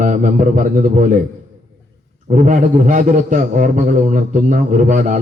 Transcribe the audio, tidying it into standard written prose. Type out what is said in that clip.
Member പറഞ്ഞതുപോലെ ഒരുപാട് ഗൃഹാതുരത്വ ഓർമ്മകൾ ഉണർത്തുന്ന ഒരുപാട്.